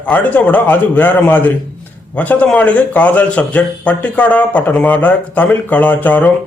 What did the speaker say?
அடுத்த படம் அது வேற மாதிரி. வசந்த மாளிகை காதல் சப்ஜெக்ட், பட்டிக்காடா பட்டணமான தமிழ் கலாச்சாரம்.